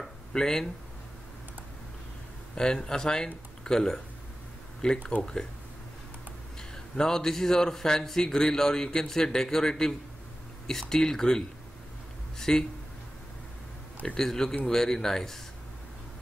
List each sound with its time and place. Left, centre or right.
0.3 s speech: centre
2.5 s a man's voice: centre
7.0 s a man's voice: centre
14.0 s a man's voice: centre